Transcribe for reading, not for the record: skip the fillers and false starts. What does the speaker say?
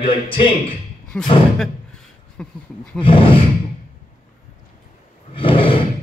Be like, Tink.